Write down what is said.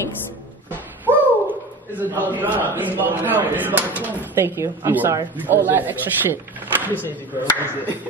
Thanks. Woo! It's about time. It's about time. It's about time. Thank you. I'm sorry. All that extra shit. Appreciate you, bro.